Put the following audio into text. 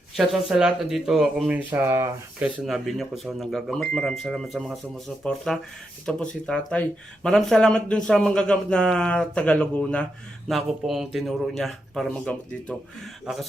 Shoutout sa lahat. Andito kami sa Quezon Avenue kung saan nanggagamot. Maraming salamat sa mga sumusuporta. Ito po si Tatay. Maraming salamat dun sa manggagamot na taga Laguna na ako pong tinuro niya para manggamot dito.